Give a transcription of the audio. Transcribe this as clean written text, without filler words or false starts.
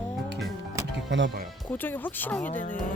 이렇게 거나봐요. 고정이 확실하게 되네.